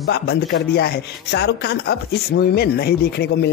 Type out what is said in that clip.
बंद कर दिया है। शाहरुख खान अब इस मूवी में नहीं देखने को मिलने।